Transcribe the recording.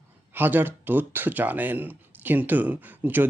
হাজার তথ্য জানেন, কিন্তু যদি